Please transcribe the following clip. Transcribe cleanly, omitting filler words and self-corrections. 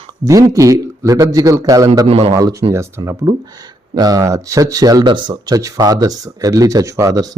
దీనికి లిటర్జికల్ క్యాలెండర్ని మనం ఆలోచన చేస్తున్నప్పుడు church elders, church fathers, early church fathers